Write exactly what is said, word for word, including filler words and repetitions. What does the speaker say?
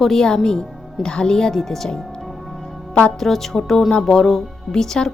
করিয়া আমি ঢালিয়া দিতে চাই। পাত্র ছোট না বড় বিচার।